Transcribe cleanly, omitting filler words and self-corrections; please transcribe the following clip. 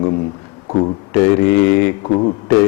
കൂട്ടരേ കൂട്ടരേ.